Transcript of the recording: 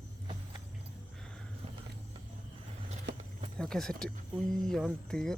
Okay set. അവൻ.